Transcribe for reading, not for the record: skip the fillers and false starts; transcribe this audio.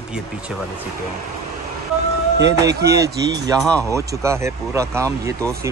ये पीछे वाले सीटें होंगी। ये देखिए जी, यहाँ हो चुका है पूरा काम। ये दो सीट।